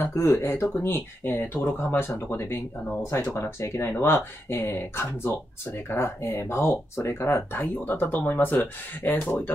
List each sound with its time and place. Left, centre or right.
0.0 s speech: left
3.1 s speech: left